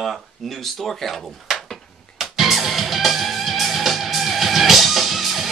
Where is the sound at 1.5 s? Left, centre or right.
Centre.